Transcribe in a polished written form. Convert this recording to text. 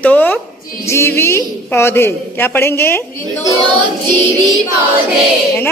मृतोपजीवी पौधे। क्या पढ़ेंगे? मृतोपजीवी पौधे, है ना।